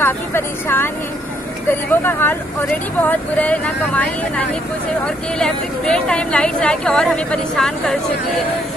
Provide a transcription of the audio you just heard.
काफ़ी परेशान हैं। गरीबों का हाल ऑलरेडी बहुत बुरा है, ना कमाई है ना ही कुछ है, और के इलेक्ट्रिक बे टाइम लाइट जाके और हमें परेशान कर चुकी है।